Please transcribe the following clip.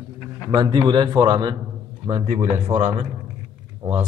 Mandibular foramen، mandibular foramen.